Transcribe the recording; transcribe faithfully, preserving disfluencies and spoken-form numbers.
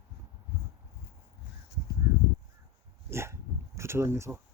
예, 주차장에서.